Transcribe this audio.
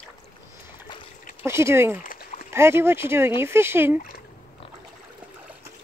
What you doing? Paddy, what you doing? You fishing?